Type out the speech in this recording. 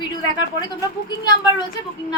Video দেখার পরে তোমরা বুকিং নাম্বার রয়েছে, বুকিং।